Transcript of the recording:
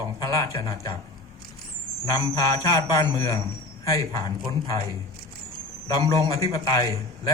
องพระราชอาณาจักร นำพาชาติบ้านเมืองให้ผ่านพ้นภัย ดำรงอธิปไตยและ